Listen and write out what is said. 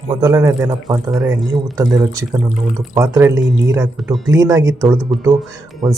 ಮೊದಲನೇದೇನಪ್ಪ ಅಂತಂದರೆ, ನೀವು ತಂದಿರೋ ಚಿಕನನ್ನು ಒಂದು ಪಾತ್ರೆಯಲ್ಲಿ ನೀರು ಹಾಕ್ಬಿಟ್ಟು ಕ್ಲೀನಾಗಿ ತೊಳೆದ್ಬಿಟ್ಟು ಒಂದು.